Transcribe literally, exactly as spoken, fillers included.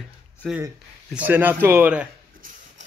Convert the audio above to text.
Sì. Il senatore.